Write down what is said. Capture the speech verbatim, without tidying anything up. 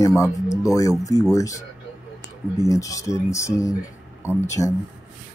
Of my loyal viewers would be interested in seeing on the channel.